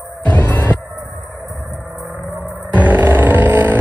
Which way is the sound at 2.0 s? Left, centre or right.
Right.